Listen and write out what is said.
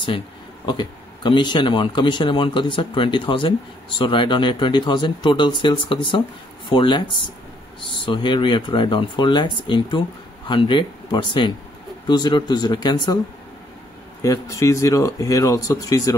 Okay, commission amount कति छ? 20,000. So write down here 20,000. Total sales कति छ? 4 lakhs. So here we have to write down 4 lakhs into 100%. 2020 cancel. Here 30, here also 30.